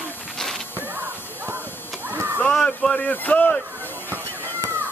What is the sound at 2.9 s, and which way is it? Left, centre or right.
Speech, left.